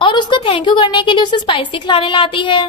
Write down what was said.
और उसका thank you करने के लिए उसे स्पाइसी खिलाने लाती है।